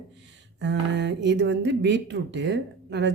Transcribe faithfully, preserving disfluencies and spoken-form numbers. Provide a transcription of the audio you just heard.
இது வந்து பீட்ரூட்டு நல்லா.